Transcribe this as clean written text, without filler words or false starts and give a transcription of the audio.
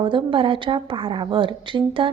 औदुंबराच्या पारावर चिंतन.